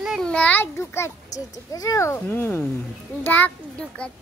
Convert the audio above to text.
না ঢুকাচ্ছে, ঠিক আছে? ডাক ঢুকাচ্ছে।